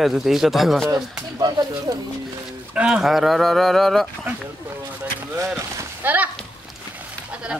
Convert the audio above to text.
এই কথা। র র র র র।